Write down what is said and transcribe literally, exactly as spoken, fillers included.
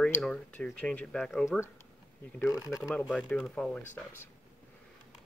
In order to change it back over, you can do it with nickel metal by doing the following steps.